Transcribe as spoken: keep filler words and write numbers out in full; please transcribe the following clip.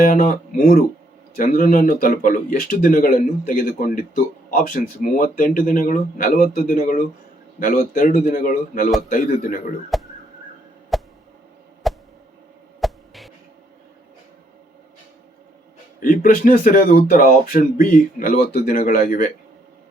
ಚಂದ್ರಯಾನ ಮೂರು ಚಂದ್ರನನ್ನು ತಲುಪಲು ಎಷ್ಟು ದಿನಗಳನ್ನು ತೆಗೆದುಕೊಂಡಿತ್ತು? ಆಪ್ಷನ್ಸ್: ಮೂವತ್ತೆಂಟು ದಿನಗಳು, ನಲವತ್ತು ದಿನಗಳು, ನಲವತ್ತೆರಡು ದಿನಗಳು, ನಲವತ್ತೈದು ದಿನಗಳು. ಈ ಪ್ರಶ್ನೆ ಸರಿಯಾದ ಉತ್ತರ ಆಪ್ಷನ್ ಬಿ ನಲವತ್ತು ದಿನಗಳಾಗಿವೆ.